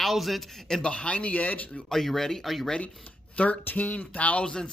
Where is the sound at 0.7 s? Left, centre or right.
Centre.